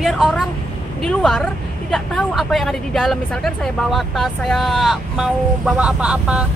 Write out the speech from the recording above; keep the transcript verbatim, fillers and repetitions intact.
Biar orang di luar tidak tahu apa yang ada di dalam. Misalkan saya bawa tas, saya mau bawa apa-apa.